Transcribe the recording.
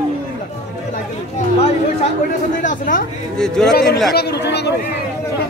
ভাই ওইটার সাথে এটা আছে না? জোড়া 3 লাখ। জোড়া গরু, জোড়া গরু।